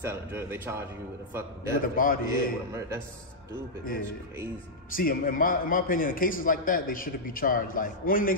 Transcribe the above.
Selling drugs, they charge you with a fucking death. With a body, yeah. With a murder. That's stupid. That's crazy. See, in my opinion, in cases like that, they shouldn't be charged. Like, only niggas.